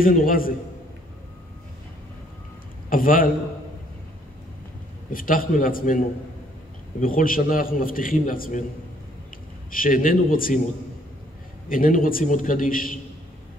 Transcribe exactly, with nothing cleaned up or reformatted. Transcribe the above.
איזה נורא זה. אבל הבטחנו לעצמנו, ובכל שנה אנחנו מבטיחים לעצמנו, שאיננו רוצים עוד, איננו רוצים עוד קדיש.